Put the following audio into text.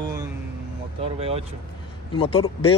Un motor V8. El motor V8.